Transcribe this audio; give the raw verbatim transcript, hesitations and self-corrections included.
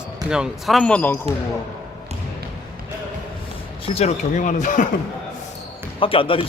그냥 사람만 많고 뭐 실제로 경영하는 사람 학교 안 다니죠.